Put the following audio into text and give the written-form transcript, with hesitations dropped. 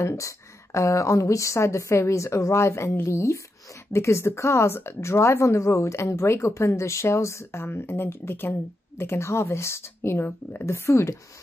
On which side the ferries arrive and leave, because the cars drive on the road and break open the shells, and then they can harvest, you know, the food.